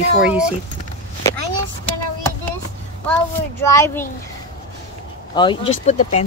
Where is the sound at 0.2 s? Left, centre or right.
Centre.